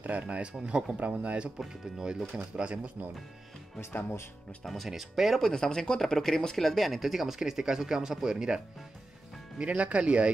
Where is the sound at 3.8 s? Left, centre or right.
Left.